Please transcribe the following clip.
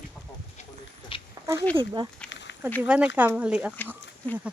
Ah, hindi ba? O, di ba nagkamali ako?